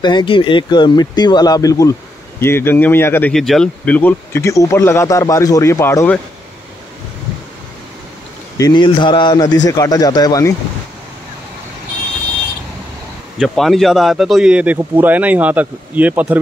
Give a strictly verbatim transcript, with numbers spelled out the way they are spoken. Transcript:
हैं कि एक मिट्टी वाला बिल्कुल ये गंगे मैया का देखिए जल बिल्कुल, क्योंकि ऊपर लगातार बारिश हो रही है पहाड़ों पे। ये नीलधारा नदी से काटा जाता है पानी। जब पानी ज़्यादा आता है तो ये देखो पूरा है ना यहाँ तक ये पत्थर।